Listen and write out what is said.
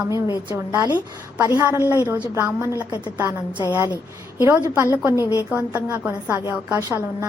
సమయం వేచి ఉండాలి. పరిహారంలో ఈరోజు బ్రాహ్మణులకైతే దానం చేయాలి. ఈరోజు పనులు కొన్ని వేగవంతంగా కొనసాగే అవకాశాలు ఉన్నాయి.